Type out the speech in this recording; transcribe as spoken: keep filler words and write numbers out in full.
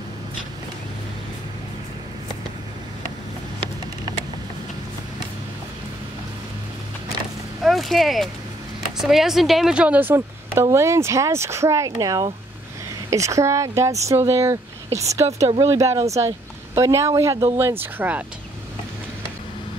Okay, so we have some damage on this one. The lens has cracked now. It's cracked, that's still there. It's scuffed up really bad on the side, but now we have the lens cracked.